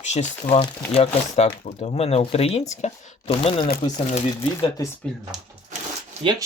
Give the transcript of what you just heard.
Якось так буде. У мене українська, то в мене написано "відвідати спільноту". Якщо